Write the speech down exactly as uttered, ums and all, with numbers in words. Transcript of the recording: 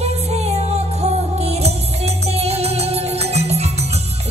से आँखों के रस्ते।